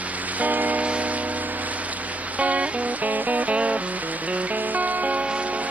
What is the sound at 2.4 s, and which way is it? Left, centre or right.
Music, right.